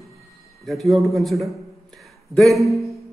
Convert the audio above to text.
That you have to consider. Then